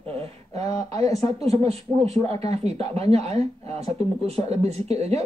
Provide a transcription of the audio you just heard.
Ayat 1 sampai 10 surah Al-Kahfi, tak banyak eh. Satu muka surat lebih sikit saja.